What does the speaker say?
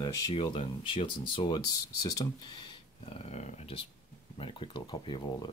The shields and swords system. I just made a quick little copy of all the